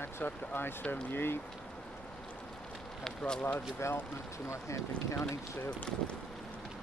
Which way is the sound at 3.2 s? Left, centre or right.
Left.